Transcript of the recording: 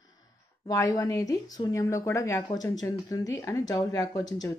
వాయువు అనేది శూన్యంలో కూడా వ్యాకోచం చెందుతుంది అని జౌల్ వ్యాకోచం చెబుతుంది.